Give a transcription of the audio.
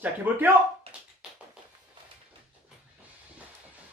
시작해볼게요.